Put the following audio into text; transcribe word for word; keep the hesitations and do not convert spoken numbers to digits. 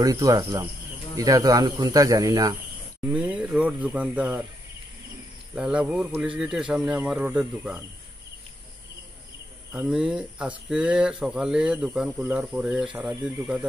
জড়িত আসলাম, এটা তো আমি কোনটা জানি না। আমি রোড দোকানদার, লালাপুর পুলিশ গেটের সামনে আমার রোডের দোকান। আমি আজকে সকালে দোকান খোলার পরে সারাদিন দোকান।